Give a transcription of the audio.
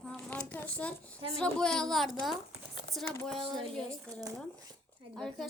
Tamam arkadaşlar, Hemen sıra boyalarda. Sıra boyaları Şöyle. gösterelim. Hadi bakalım.